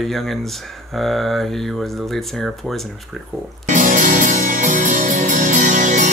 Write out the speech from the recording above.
Youngins. He was the lead singer of Poison. It was pretty cool.